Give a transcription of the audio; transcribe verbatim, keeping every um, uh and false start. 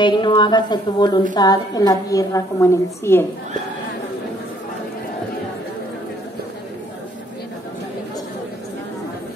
Reino, hágase tu voluntad en la tierra como en el cielo.